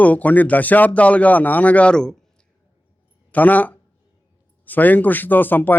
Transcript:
కొన్ని దశాబ్దాలుగా నాన్నగారు తన స్వయం కృషితో.